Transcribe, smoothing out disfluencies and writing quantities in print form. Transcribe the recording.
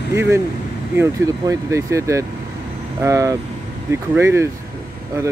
Even, you know, to the point that they said that the creators of the